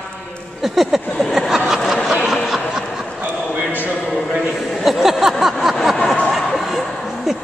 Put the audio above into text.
Uh-oh, we're in trouble already.